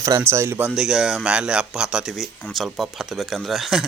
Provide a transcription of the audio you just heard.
Friends, ಇಲ್ಲಿ ಬಂದೀಗ ಮ್ಯಾಲೆ up ಹತ್ತಾತೀವಿ. ಒಂದು ಸ್ವಲ್ಪ ಅಪ್ ಹತ್ತಬೇಕಂದ್ರೆ.